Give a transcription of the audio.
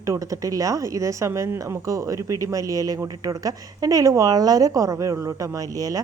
ഇട്ട് കൊടുത്തിട്ടില്ല. ഇതേ സമയം നമുക്ക് ഒരു പിടി മല്ലിയിലയും കൂടി ഇട്ട് കൊടുക്കാം. എന്റെ കയ്യിൽ വളരെ കുറവേ ഉള്ളൂ കേട്ടോ മല്ലിയില.